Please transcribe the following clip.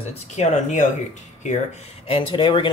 It's Keanu Neo here, and today we're going